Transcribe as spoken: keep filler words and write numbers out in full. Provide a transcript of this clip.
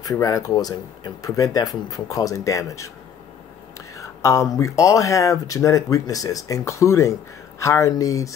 free radicals and, and prevent that from, from causing damage. Um, we all have genetic weaknesses, including higher needs.